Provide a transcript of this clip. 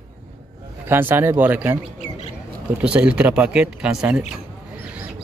Konditsioner bor ekan. Ko'rib tursa, elektropaket, konditsioner.